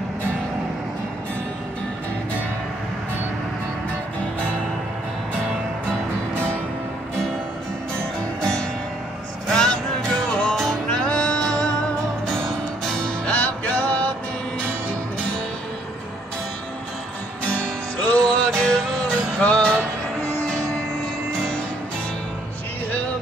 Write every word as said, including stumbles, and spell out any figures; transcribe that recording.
It's time to go home now. I've got the aching head. So I give her the car keys. She held.